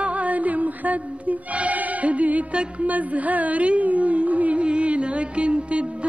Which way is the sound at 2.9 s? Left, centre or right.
Right.